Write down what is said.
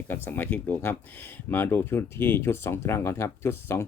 กับสมาชิกดูครับ มาดูชุดที่ชุด 2 ตารางก่อนครับชุด 2